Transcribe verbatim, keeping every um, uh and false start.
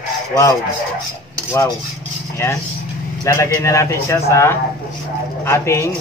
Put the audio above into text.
Wow. Wow. Ayan. Lalagay na natin siya sa ating